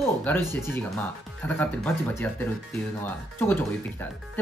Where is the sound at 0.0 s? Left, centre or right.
Centre.